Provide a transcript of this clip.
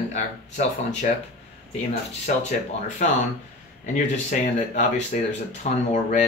Our cell phone chip, the EMF cell chip on her phone, and you're just saying that obviously there's a ton more red.